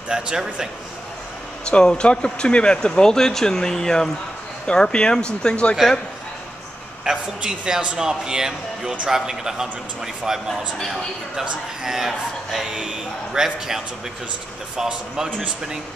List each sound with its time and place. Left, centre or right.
0.1 s a man's voice: centre
1.7 s speech: centre
7.1 s a man's voice: centre